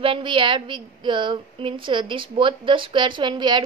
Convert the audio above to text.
When we add, we means this both the squares when we add,